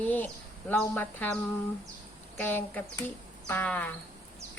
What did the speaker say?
นี้เรามาทำแกงกะทิปลา